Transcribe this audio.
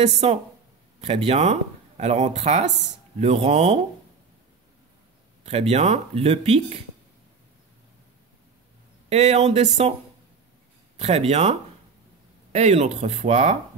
Descend. Très bien. Alors on trace le rond. Très bien. Le pic. Et on descend. Très bien. Et une autre fois.